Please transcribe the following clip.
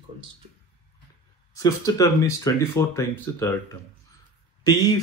Equals to fifth term is 24 times the third term. T.